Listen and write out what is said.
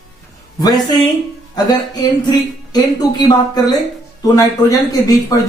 वैसे ही अगर N2 की बात कर ले तो नाइट्रोजन के बीच पर।